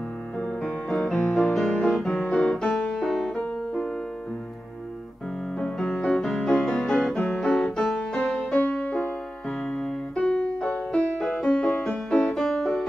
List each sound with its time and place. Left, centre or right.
0.4 s music: centre
5.6 s music: centre
8.6 s music: centre
9.7 s keyboard: centre
10.9 s music: centre
12.3 s music: centre